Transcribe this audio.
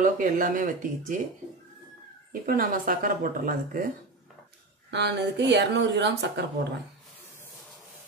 அளவுக்கு எல்லாமே வற்றிக்கிச்சு. இப்போ நம்ம சர்க்கரை போட்டுடலாம். அதுக்கு நான் இதுக்கு 200 கிராம் சர்க்கரை போடுறேன்.